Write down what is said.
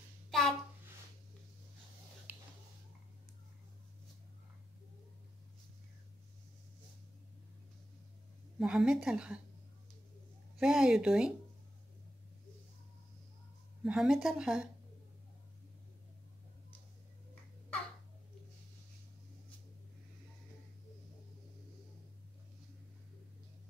Muhammed Talha, where are you doing? Muhammed Talha.